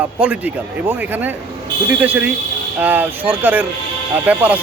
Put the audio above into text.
Political এবং এখানে দুটি দেশেরই সরকারের ব্যাপার আছে।